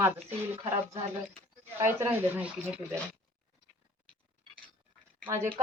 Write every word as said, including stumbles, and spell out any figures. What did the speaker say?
माझं सिव्हिल खराब झालं, काहीच राहिलं नाही की नीटू. माझे.